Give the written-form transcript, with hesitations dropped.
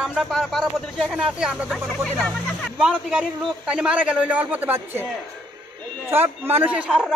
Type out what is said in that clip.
আমরা পাড়া প্রতিবেশী এখানে আছি, আমরা তো কোনো ক্ষতি না। মারুতি গাড়ির লোক তাই মারা গেল, হইলে অল্পতে বাঁচছে। সব মানুষের সারা।